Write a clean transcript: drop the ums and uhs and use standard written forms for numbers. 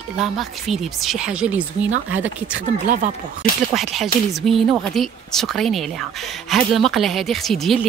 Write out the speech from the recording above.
La marque Philips، شي حاجة اللي زوينة، هذا كيتخدم ب la vapeur. جبت لك واحد الحاجة اللي زوينة وغادي تشكريني عليها. هاد المقله هذه أختي ديال.